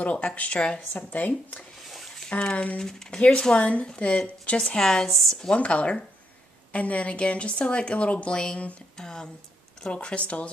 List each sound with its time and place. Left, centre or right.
0.0 s speech: left
1.1 s speech: left
1.9 s a sound: centre
2.2 s speech: centre
2.5 s speech: left
2.8 s speech: centre
5.5 s speech: left
8.9 s speech: centre